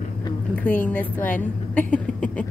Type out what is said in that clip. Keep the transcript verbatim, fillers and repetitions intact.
Including this one.